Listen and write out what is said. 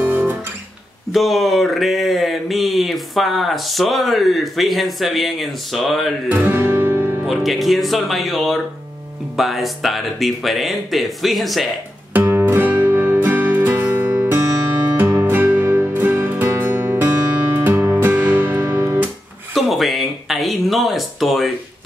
Do, re, mi, fa, sol. Fíjense bien en sol, porque aquí en sol mayor va a estar diferente. Fíjense. Como ven, ahí no estoy